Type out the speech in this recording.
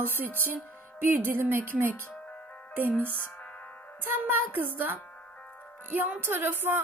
Için bir dilim ekmek demiş. Tembel kız da yan tarafa.